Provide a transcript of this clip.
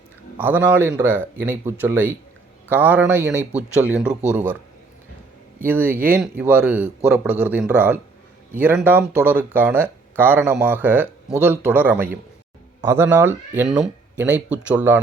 அதனால் என்ற இணைப்புச் சொல்லை காரண இணைப்புச் சொல் என்று கூறுவர். இது ஏன் இவ்வாறு கூறப்படுகிறது என்றால், இரண்டாம் தொடருக்கான காரணமாக முதல் தொடர் அமையும். அதனால் என்னும் இணைப்புச் சொல்லானது.